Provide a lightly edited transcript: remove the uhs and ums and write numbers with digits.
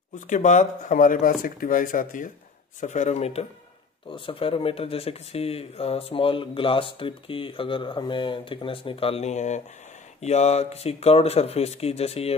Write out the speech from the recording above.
उसके बाद हमारे पास एक डिवाइस आती है स्फेरोमीटर। तो स्फेरोमीटर जैसे किसी small glass strip की अगर हमें थिकनेस निकालनी है या किसी कर्व्ड सरफेस की, जैसे ये